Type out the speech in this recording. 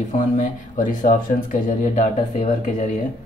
Phone में, और इस ऑप्शंस के ज़रिए, डाटा सेवर के ज़रिए।